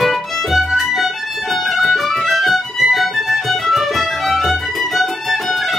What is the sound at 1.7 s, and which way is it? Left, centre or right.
Music, centre.